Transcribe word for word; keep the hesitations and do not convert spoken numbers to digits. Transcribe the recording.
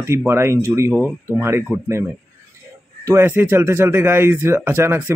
ही बड़ा इंजुरी हो तुम्हारे घुटने में। तो ऐसे चलते चलते गाइस अचानक से।